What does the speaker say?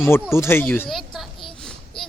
મોટું થઈ ગયું છે. એ.